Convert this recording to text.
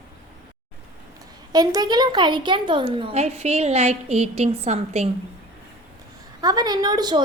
എന്തെങ്കിലും കഴിക്കാൻ തോന്നുന്നു. I feel like eating something. അവൻ എന്നോട്.